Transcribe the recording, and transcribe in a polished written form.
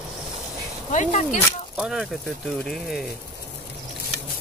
Thôi ta kiếm. Có nó từ từ đi.